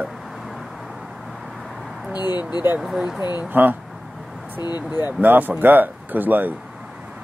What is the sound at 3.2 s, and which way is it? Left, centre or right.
Speech, right.